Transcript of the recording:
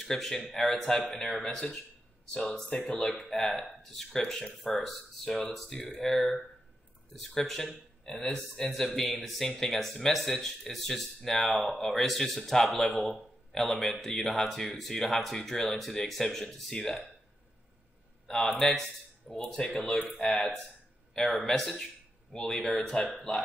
Description, error type, and error message. So let's take a look at description first. So let's do error description, and this ends up being the same thing as the message. It's just now, or it's just a top level element that you don't have to, so you don't have to drill into the exception to see that. Next, we'll take a look at error message. We'll leave error type last.